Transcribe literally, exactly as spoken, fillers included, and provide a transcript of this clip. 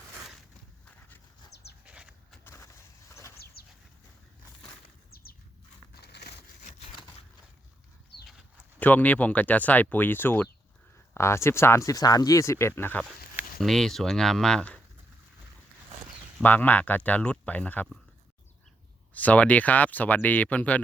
ช่วงนี้ผมก็จะใส่ปุ๋ยสูตร อ่าสิบสาม สิบสาม ยี่สิบเอ็ด นะครับ นี่สวยงามมาก บางหมากก็จะลุดไปนะครับ สวัสดีครับ สวัสดีเพื่อนๆ